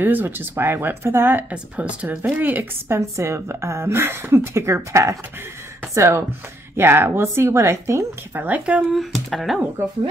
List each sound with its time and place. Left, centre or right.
0.0 s speech: right
1.5 s speech: centre
2.9 s speech: right; by 8.8 s centre
8.9 s speech: centre
9.8 s speech: right